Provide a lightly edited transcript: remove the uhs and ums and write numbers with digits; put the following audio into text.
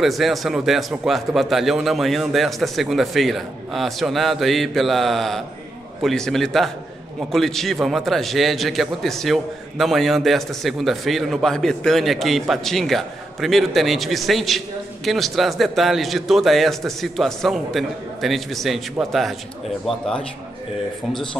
Presença no 14º Batalhão na manhã desta segunda-feira, acionado aí pela Polícia Militar, uma coletiva, uma tragédia que aconteceu na manhã desta segunda-feira no bairro Betânia, aqui em Ipatinga. Primeiro Tenente Vicente, quem nos traz detalhes de toda esta situação. Tenente Vicente, boa tarde. Boa tarde. Fomos